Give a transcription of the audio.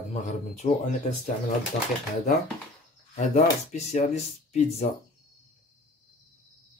ما غربنتو. أنا كنستعمل هذا الدقيق هذا spécialiste بيتزا.